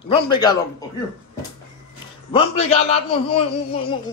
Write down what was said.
Vamos brigar logo um pouquinho. Vamos brigar lá com.